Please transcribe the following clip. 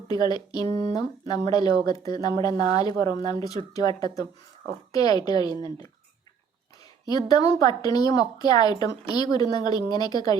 കുട്ടികൾ ഇന്നും നമ്മുടെ ലോകത്ത്, നമ്മുടെ നാല് പുറവും നമ്മുടെ ചുറ്റുവട്ടത്തും ഒക്കെയായിട്ട് കഴിയുന്നുണ്ട്. യുദ്ധവും പട്ടിണിയും ഒക്കെ ആയിട്ടും ഈ കുരുന്നുകൾ ഇങ്ങനെയൊക്കെ.